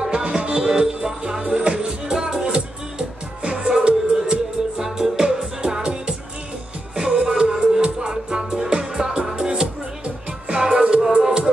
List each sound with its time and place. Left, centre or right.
0.0 s music: right
1.4 s music: right
4.7 s music: centre
7.8 s music: right